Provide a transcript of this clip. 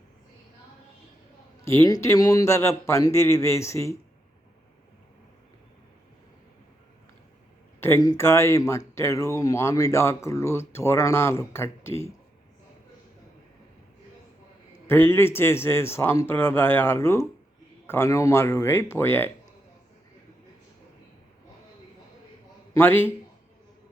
ఇంటి ముందర పందిరి వేసి టెంకాయ మట్టెలు, మామిడాకులు, తోరణాలు కట్టి పెళ్లి చేసే సాంప్రదాయాలు కనుమరుగైపోయాయి. మరి.